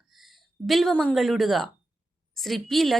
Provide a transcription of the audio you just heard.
బిల్వమంగళుడుగా Shri P.